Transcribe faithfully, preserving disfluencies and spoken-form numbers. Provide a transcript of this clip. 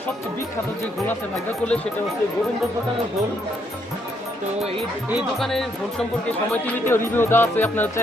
সবচেয়ে বিখ্যাত যে ঘোল আছে ভাগ্যকুলে, সেটা হচ্ছে গোবিন্দ দোকানের ঘোল। তো এই এই দোকানের ঘোল সম্পর্কে সময় টিভিতেও রিভিউ দেওয়া আছে, আপনারা।